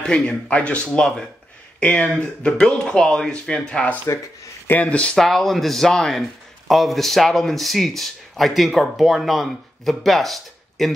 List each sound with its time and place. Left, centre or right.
0.0 s speech: left
0.9 s speech: centre
1.8 s speech: left
2.1 s speech: centre
5.1 s speech: centre